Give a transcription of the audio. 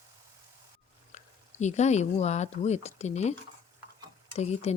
ಈಗ ಇವು ಆದವು, ಎತ್ತುತ್ತೇನೆ, ತೆಗಿತೇನೆ.